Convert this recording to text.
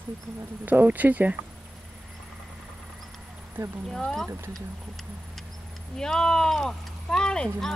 To určitě. To je bomba, to je dobře, že ho koupil. Jo, pálit.